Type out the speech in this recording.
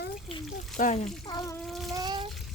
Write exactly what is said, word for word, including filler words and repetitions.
ปลาหยัง